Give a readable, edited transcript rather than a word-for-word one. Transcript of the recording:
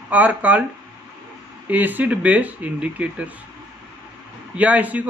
Are called acid base indicators, या इसी को।